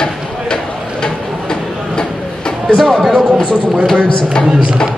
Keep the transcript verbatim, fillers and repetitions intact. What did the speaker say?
Eza ba biloko mosusu moye toyebisaka bino eza.